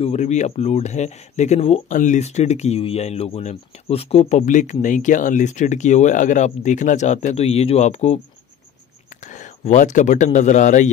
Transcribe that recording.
ऊपर भी अपलोड है, लेकिन वो अनलिस्टेड की हुई है इन लोगों ने, उसको पब्लिक नहीं किया, अनलिस्टेड किया हुआ है। अगर आप देखना चाहते हैं तो ये जो आपको वॉच का बटन नज़र आ रहा है।